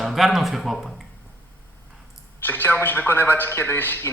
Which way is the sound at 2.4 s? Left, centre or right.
Left.